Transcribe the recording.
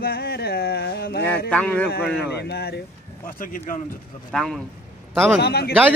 यहाँ तामाङ। कस्तो गीत गाउनुहुन्छ त तपाईँ? तामाङ। तामाङ। गाइदिनु।